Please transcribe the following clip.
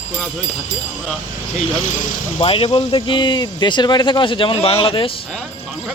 হয়ে থাকে, আমরা সেইভাবে ব্যবস্থা। বাইরে বলতে কি দেশের বাইরে থেকে আসে, যেমন বাংলাদেশ? হ্যাঁ, বাংলা।